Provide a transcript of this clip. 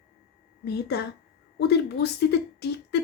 মেয়েটা ওদের বস্তিতে টিকতে।